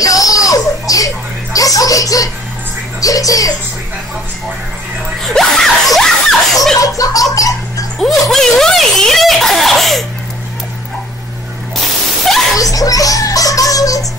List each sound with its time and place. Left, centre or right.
0.0 s a sound: left
3.0 s music: left
5.2 s screaming: centre
6.8 s chuckle: left
7.3 s a sound: left
8.0 s music: centre
12.5 s music: left